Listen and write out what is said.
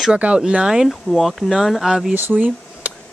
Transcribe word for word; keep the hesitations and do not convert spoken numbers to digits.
Struck out nine, walked none, obviously.